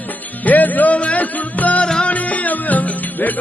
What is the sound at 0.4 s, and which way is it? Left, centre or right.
Music, left.